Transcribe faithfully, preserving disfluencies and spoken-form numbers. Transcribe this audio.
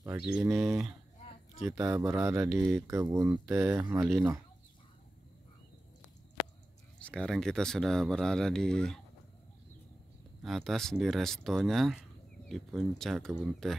Pagi ini kita berada di kebun teh Malino. Sekarang kita sudah berada di atas di restonya, di puncak kebun teh.